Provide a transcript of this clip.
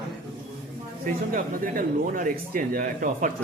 সেই সঙ্গে আপনাদের একটা লোন আর এক্সচেঞ্জ একটা অফার।